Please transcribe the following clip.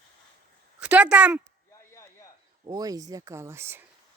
Хто там? Я. Ой, злякалась.